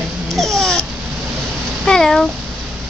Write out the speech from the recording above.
Hello.